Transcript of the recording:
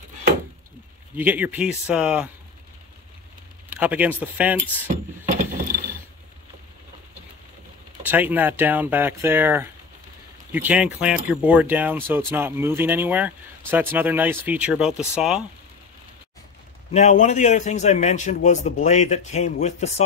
You get your piece up against the fence, tighten that down back there. You can clamp your board down so it's not moving anywhere. So that's another nice feature about the saw. Now, one of the other things I mentioned was the blade that came with the saw.